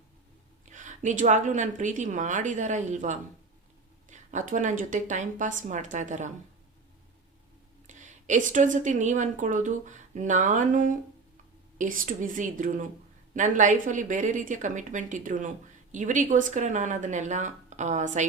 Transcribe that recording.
ನಿಜವಾಗ್ಲೂ ನಾನು ಪ್ರೀತಿ ಮಾಡಿದಾರಾ ಇಲ್ವಾ, ಅಥವಾ ನನ್ನ ಜೊತೆ ಟೈಮ್ ಪಾಸ್ ಮಾಡ್ತಾ ಇದ್ದಾರಾ? ಎಷ್ಟೊಂದು ಸತಿ ನೀವು ಅಂದ್ಕೊಳ್ಳೋದು, ನಾನು ಎಷ್ಟು ಬ್ಯುಸಿ ಇದ್ರೂ, ನನ್ನ ಲೈಫಲ್ಲಿ ಬೇರೆ ರೀತಿಯ ಕಮಿಟ್ಮೆಂಟ್ ಇದ್ರೂ, ಇವರಿಗೋಸ್ಕರ ನಾನು ಅದನ್ನೆಲ್ಲ ಸೈಡ್.